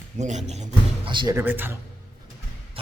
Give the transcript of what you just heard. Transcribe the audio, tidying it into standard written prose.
문이 안 열린 분이 다시 엘리베이터로.